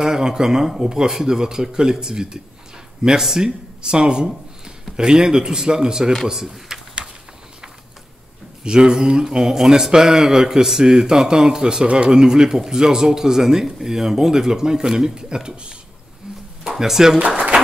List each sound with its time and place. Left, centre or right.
0.0 s a man's voice: centre
8.6 s speech: centre
16.6 s speech: centre